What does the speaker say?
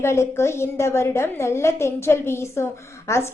இந்த வருடம் நல்ல தென்றல் வீசும்.